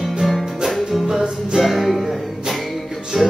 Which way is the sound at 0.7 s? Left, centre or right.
Centre.